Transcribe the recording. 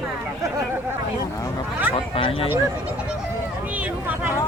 เอาครับช็อตปลาใหญ่ครับ